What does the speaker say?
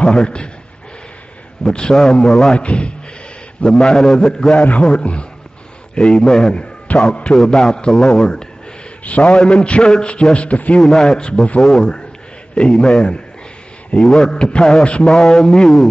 Heart. But some were like the miner that Grant Horton, amen, talked to about the Lord. Saw him in church just a few nights before. Amen. He worked a pair of small mules.